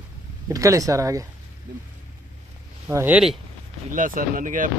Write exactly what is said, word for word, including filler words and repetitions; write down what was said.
ಇಟ್ಕೊಳ್ಳಿ ಸರ್ ಹಾಗೆ. ಹಾಂ ಹೇಳಿ. ಇಲ್ಲ ಸರ್, ನನಗೆ.